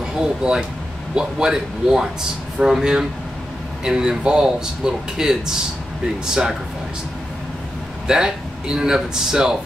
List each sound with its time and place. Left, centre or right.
0.0 s speech: centre
8.1 s speech: centre